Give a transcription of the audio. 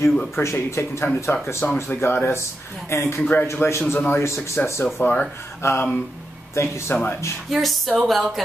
Do appreciate you taking time to talk to Songs of the Goddess. Yes. And congratulations on all your success so far. Thank you so much. You're so welcome.